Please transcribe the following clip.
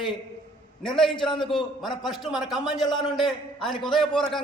నిర్ణయించినందుకు మన ఫస్ట్ మన ఖమ్మం జిల్లా నుండి ఆయనకు ఉదయపూర్వకంగా.